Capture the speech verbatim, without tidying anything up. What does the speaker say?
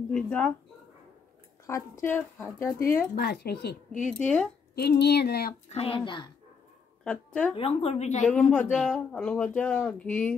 দিদা খাচ্ছে ভাজা দিয়ে, বাস হয়েছে, ঘি দিয়ে। তুই নিয়ে খাইয়া যা। খাচ্ছে রং করবি। বেগুন ভাজা, আলু ভাজা, ঘি।